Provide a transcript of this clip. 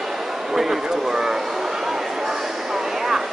Wave to her. Yeah.